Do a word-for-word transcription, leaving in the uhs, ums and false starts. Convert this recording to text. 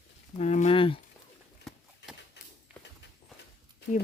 มามา